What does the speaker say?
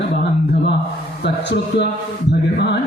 ബാന്ധവ തച്ഛ്രുത്വ ഭഗവാൻ.